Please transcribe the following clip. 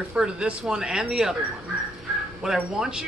Refer to this one and the other one. What I want you